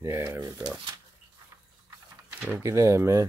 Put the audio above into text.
Yeah, there we go. Look at that, man.